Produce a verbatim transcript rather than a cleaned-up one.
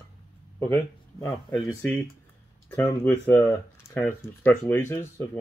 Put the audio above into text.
Okay, wow, as you can see, comes with uh, kind of some special laces. So if you